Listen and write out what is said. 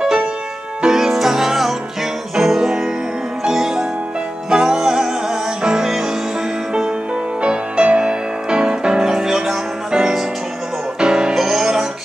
Without you holding my hand. And I fell down on my knees and told the Lord, Lord, I